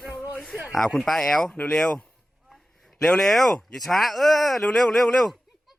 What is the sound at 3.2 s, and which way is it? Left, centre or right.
Speech, centre.